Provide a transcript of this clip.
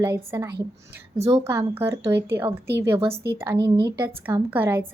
बोलायचं नाही. जो काम करतोय ते अगदी व्यवस्थित आणि नीटच काम करायचं.